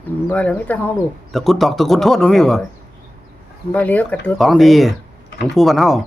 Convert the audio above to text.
บ่แล้ว มีแต่ของลูก ตะกรุดตอกตะกรุดโทนบ่มีบ่ บ่เหลียวกระตุด ของดีของผู้บ้านเฮา